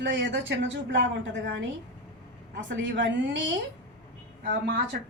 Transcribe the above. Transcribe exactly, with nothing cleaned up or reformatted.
ఏదో చిన్న చూపులాగా ఉంటుంది కానీ అసలు ఇవన్నీ మా చుట్టూ.